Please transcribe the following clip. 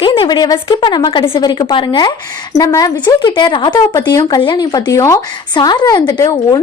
இந்த வீடியோவை ஸ்கிப் பண்ணாம கடைசி வரைக்கும் பாருங்க. நம்ம விஜய் கிட்ட ராதாவை பத்தியும் கல்யாணி பத்தியும் சாரதா வந்துட்டு.